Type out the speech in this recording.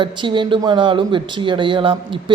கட்சி வேண்டுமானாலும் வெற்றியடையலாம்.